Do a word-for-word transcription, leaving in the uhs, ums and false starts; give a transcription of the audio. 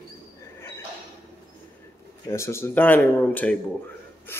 This is the dining room table.